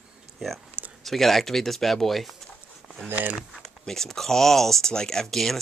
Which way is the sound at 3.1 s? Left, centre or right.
Right.